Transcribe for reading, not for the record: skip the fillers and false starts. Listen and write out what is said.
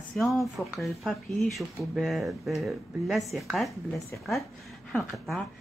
فوق ال papier، شوفوا باللاصقات حنقطع.